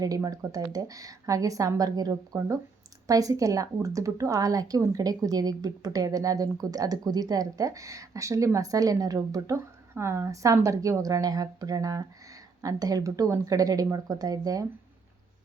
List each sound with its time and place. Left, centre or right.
0.0 s a woman's voice: right
9.9 s a woman's voice: right